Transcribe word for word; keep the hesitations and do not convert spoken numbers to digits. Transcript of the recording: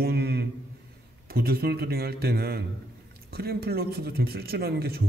보드 soldering 할 때는 크림 플럭스도 좀 쓸 줄 아는 게 좋아요.